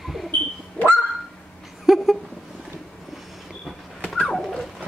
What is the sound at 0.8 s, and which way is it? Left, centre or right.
Goose, left.